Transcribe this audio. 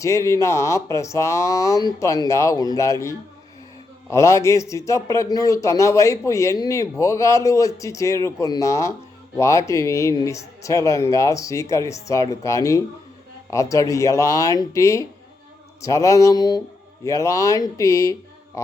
చేరినా ప్రశాంతంగా ఉండాలి. అలాగే స్థితప్రజ్ఞుడు తన వైపు ఎన్ని భోగాలు వచ్చి చేరుకున్నా వాటిని నిశ్చలంగా స్వీకరిస్తాడు. కానీ అతడు ఎలాంటి చలనము, ఎలాంటి